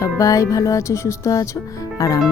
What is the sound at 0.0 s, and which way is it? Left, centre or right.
Speech, left.